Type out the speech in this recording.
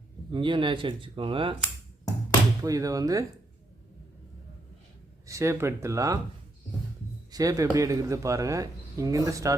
இங்கேயும் நேச் அடிச்சுக்கோங்க. இப்போ இதை வந்து ஷேப் எடுத்துடலாம். ஷேப் எப்படி எடுக்கிறது பாருங்கள். இங்கேருந்து ஸ்டார்ட்.